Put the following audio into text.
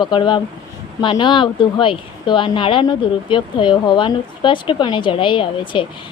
પકડવામાં ન આવતું હોય તો આ નાણાંનો દુરુપયોગ થયો હોવાનું સ્પષ્ટપણે જણાઈ આવે છે.